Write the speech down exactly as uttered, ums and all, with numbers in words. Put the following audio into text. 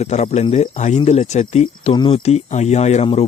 தரப்புலேருந்து ஐந்து லட்சத்தி தொண்ணூற்றி ஐயாயிரம் ரூபாய்.